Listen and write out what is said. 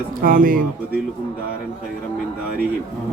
آمين. وأبدلهم دارا خيرا من دارهم.